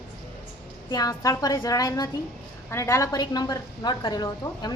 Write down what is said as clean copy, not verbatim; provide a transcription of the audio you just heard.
ત્યાં સ્થળ પર જણાયેલ નથી અને ડાલા પર એક નંબર not કરેલો હતો. એમના.